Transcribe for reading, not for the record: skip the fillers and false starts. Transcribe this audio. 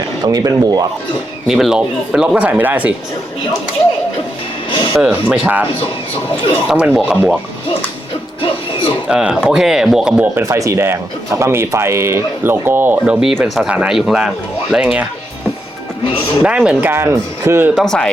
ตรงนี้เป็นบวก นี่เป็นลบ เป็นลบก็ใส่ไม่ได้สิ เออ ไม่ชาร์จ ต้องเป็นบวกกับบวก เออโอเค บวกกับบวกเป็นไฟสีแดง แล้วก็มีไฟโลโก้ Dolby เป็นสถานะอยู่ข้างล่าง แล้วอย่างเงี้ย ได้เหมือนกัน คือต้องใส่